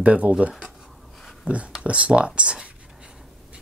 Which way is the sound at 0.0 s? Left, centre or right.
Right.